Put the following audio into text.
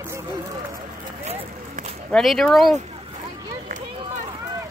Ready to roll?